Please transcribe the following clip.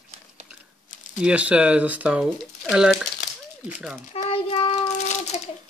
I jeszcze został Elek i Fran. A ja... Czekaj.